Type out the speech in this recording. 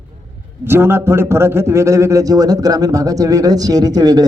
जीवनात थोडे फरक आहेत, वेगळे वेगळे जीवन आहेत, ग्रामीण भागाचे वेगळे, शहरीचे वेगळे.